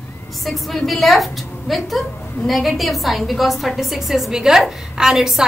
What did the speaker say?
6 will be left with negative sign because 36 is bigger and its